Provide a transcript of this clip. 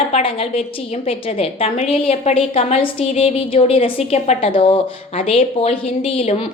படங்கள் வெற்றியும் பெற்றது. தமிழில் எப்படி கமல் ஸ்ரீதேவி ஜோடி ரசிக்கப்பட்டதோ அதேபோல் ஹிந்தியிலும்.